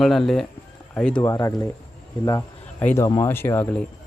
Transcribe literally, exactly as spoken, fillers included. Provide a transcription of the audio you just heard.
ತಿಂಗಳಲ್ಲಿ ಐದು ವಾರ ಆಗಲಿ, ಇಲ್ಲ ಐದು ಅಮಾವಾಸ್ಯೆ ಆಗಲಿ.